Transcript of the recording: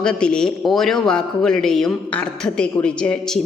ശ്ലോകത്തിലെ ഓരോ വാക്കുകളുടെയും അർത്ഥത്തെക്കുറിച്ച്.